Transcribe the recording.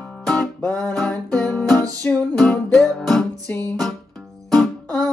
But I did not shoot no deputy.